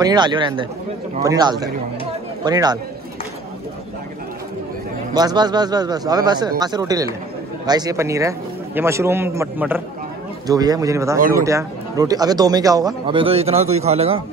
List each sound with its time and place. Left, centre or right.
0.0 s a man's voice: centre
5.1 s a man's voice: centre
11.1 s speech: right
11.4 s a man's voice: centre